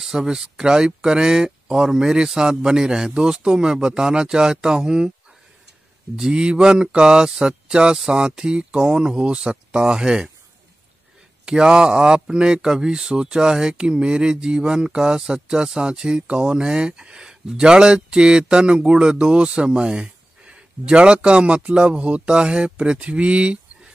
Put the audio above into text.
Subscribe करें और मेरे साथ बने रहें। दोस्तों, मैं बताना चाहता हूँ, जीवन का सच्चा साथी कौन हो सकता है? क्या आपने कभी सोचा है कि मेरे जीवन का सच्चा साथी कौन है? जड़ चेतन गुण दोषमय। जड़ का मतलब होता है पृथ्वी।